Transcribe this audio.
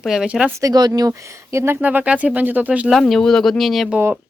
Pojawiać raz w tygodniu. Jednak na wakacje będzie to też dla mnie udogodnienie, bo